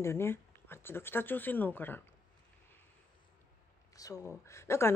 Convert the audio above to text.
だよね。あっちの北朝鮮の方から。そう。なんか。